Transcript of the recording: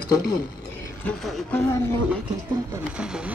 Số điểm. Vì vậy, cô Loan lưu ý thí sinh cần phân bố.